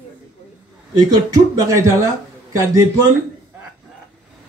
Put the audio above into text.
É ke tout bagay-tala ka dépann.